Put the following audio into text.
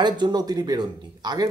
জন্য তিনি বেরোননি। আগের।